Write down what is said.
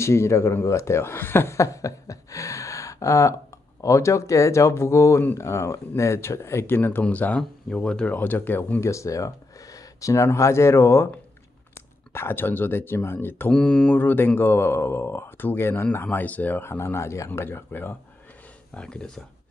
시인이라 그런 것 같아요. 아, 어저께 저 무거운 내 애끼는 동상 요거들 어저께 옮겼어요. 지난 화재로 다 전소됐지만 이 동으로 된 거 두 개는 남아 있어요. 하나는 아직 안 가져왔고요. 아, 그래서.